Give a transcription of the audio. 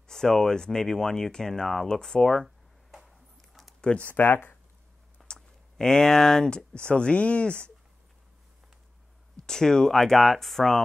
So is maybe one you can look for. Good spec. And so these two I got from